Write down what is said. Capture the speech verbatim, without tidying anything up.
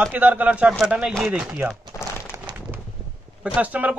धमाकेदार colour chart pattern है, ये देखिए आप। कस्टमर।